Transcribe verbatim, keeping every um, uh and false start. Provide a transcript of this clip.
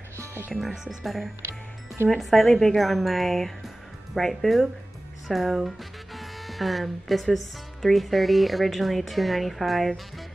I can rest this better. He went slightly bigger on my right boob. So um, this was three thirty, originally two ninety-five.